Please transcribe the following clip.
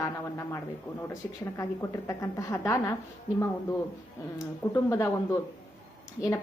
ದಾನವನ್ನು ಮಾಡಬೇಕು. ನೋಡ್ರಿ, ಶಿಕ್ಷಣಕ್ಕಾಗಿ ಕೊಟ್ಟಿರ್ತಕ್ಕಂತಹ ದಾನ ನಿಮ್ಮ ಒಂದು ಕುಟುಂಬದ ಒಂದು ಏನಪ್ಪ.